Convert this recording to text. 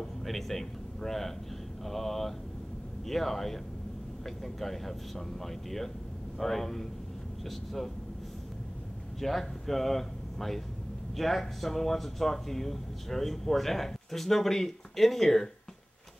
Anything. Brad. Yeah, I think I have some idea. All right. Jack, someone wants to talk to you. It's very important. Jack, there's nobody in here.